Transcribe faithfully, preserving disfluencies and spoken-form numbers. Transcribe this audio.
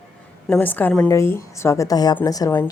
नमस्कार मंडळी, स्वागत आहे आपणा सर्वांचे.